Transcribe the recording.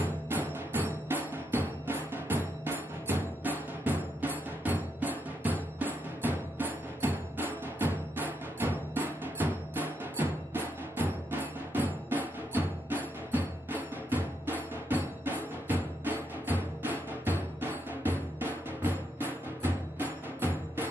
(no speech)